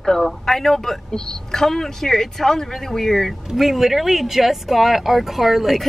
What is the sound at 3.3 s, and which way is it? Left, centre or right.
Speech, centre.